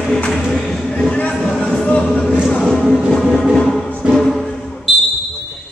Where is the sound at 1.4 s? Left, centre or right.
Centre.